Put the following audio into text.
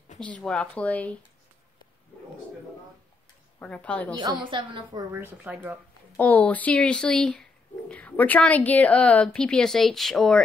This is where I play. We're gonna probably go. You almost have enough for a rare supply drop. Oh, seriously? We're trying to get a PPSH or